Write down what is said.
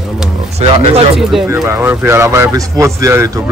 So yeah, yeah, man, I want to buy for sports day too.